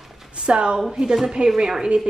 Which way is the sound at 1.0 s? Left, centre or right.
Centre.